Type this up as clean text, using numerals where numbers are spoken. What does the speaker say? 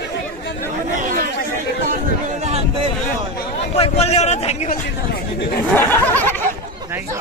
कोही कसले एउटा झाँकी।